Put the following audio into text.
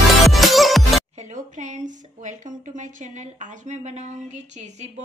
Hello friends, welcome to my channel. आज मैं बनाऊंगी चीज़ी।